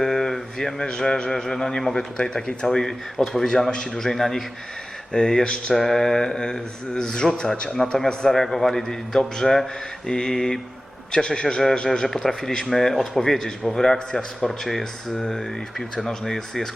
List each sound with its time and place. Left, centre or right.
0.0 s a man's voice: centre
2.1 s speech: left
2.7 s speech: centre
5.7 s speech: centre
10.3 s speech: centre
12.0 s speech: centre